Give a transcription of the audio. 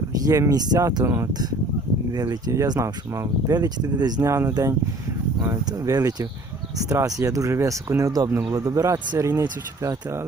Є місця, то от вилетів. Я знав, що мав вилетіти десь з дня на день. От, вилетів. З траси я дуже високо, неудобно було добиратися, рійницю чіпляти, але.